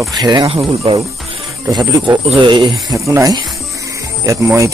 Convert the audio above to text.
সেৰেঙা হৈ গ'ল বাৰু, তথাপিতো একো নাই। ইয়াত মই।